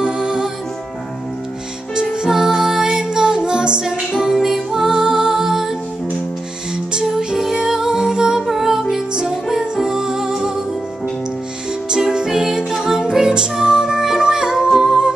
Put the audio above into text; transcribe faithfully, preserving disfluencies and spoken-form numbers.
To find the lost and lonely one, to heal the broken soul with love, to feed the hungry children with warm.